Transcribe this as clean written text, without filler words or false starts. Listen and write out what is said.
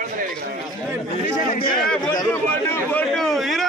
Board.